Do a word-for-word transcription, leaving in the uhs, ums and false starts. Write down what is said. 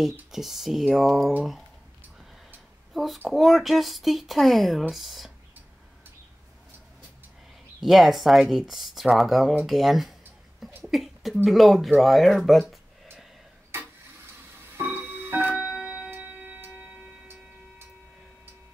To see all those gorgeous details. Yes, I did struggle again with the blow dryer, but